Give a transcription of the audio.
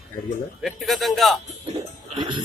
వ్యక్తిగతంగా.